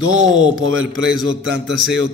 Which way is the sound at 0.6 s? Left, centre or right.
Right.